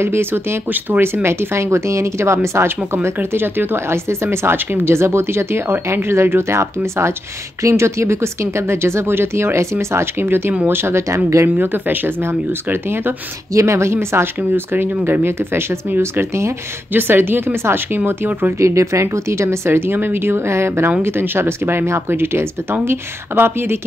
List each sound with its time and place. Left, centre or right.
0.0 s speech: right
11.5 s speech: right
13.5 s speech: right
18.6 s speech: right